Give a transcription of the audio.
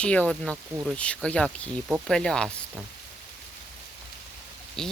Ще одна курочка, як її, попеляста.